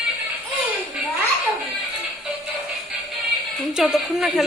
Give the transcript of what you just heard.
তুমি যতক্ষণ না খেলা।